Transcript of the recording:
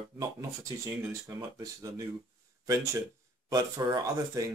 Not for teaching English, because this is a new venture, but for other things.